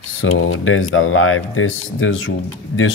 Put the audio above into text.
So there's the live. This